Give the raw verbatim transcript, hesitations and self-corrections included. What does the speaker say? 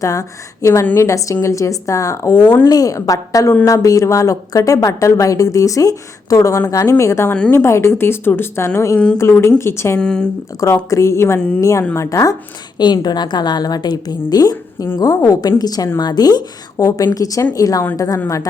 ఇవన్నీ డస్టింగ్లు చేస్తా. ఓన్లీ బట్టలున్న బీరువాలు ఒక్కటే బట్టలు బయటకు తీసి తుడవను, కానీ మిగతావన్నీ బయటకు తీసి తుడుస్తాను, including kitchen crockery ఇవన్నీ అనమాట. ఏంటో నాకు అలా అలవాటు అయిపోయింది. ఇంగో ఓపెన్ కిచెన్ మాది. ఓపెన్ కిచెన్ ఇలా ఉంటుంది అనమాట.